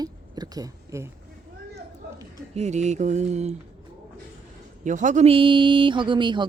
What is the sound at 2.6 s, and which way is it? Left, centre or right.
Mantra, right.